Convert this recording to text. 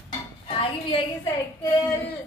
आ गई भैया की साइकिल।